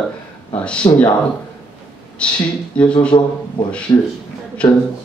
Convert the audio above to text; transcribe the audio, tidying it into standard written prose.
信仰。七，耶稣说：“我是真。”